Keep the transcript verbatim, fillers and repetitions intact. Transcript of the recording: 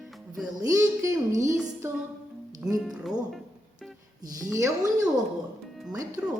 Велике місто Дніпро. Є у нього метро.